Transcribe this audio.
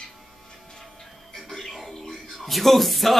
And they always Yo, son.